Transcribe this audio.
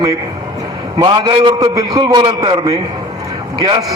नाहीत. महागाईवर तर बिलकुल बोलायला तयार नाही. गॅस.